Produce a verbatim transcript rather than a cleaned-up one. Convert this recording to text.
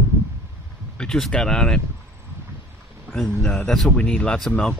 I just got on it. And, uh, that's what we need, lots of milk.